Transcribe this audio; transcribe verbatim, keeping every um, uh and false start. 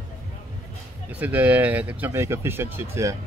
You see the, the Jamaica fish and chips here.